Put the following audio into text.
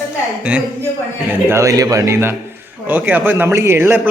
എന്താ വലിയ പണിന്നാ. ഓക്കെ, അപ്പൊ നമ്മൾ ഈ എള്ള് എപ്പോഴാ?